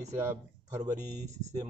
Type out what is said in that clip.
जैसे आप फरवरी से।